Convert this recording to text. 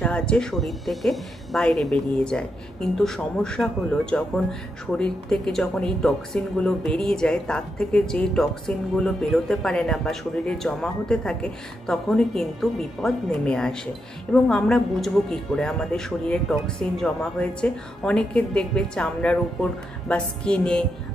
সাহায্যে শরীর থেকে বাইরে বেরিয়ে যায়। কিন্তু সমস্যা হলো যখন শরীর থেকে যখন এই টক্সিনগুলো বেরিয়ে যায়, তার থেকে যে টক্সিনগুলো বেরোতে পারে না বা শরীরে জমা হতে থাকে, তখনই কিন্তু বিপদ নেমে আসে। এবং আমরা বুঝবো কী করে আমাদের শরীরে টক্সিন জমা হয়েছে? অনেকের দেখবে চামড়ার উপর বা স্কিনে।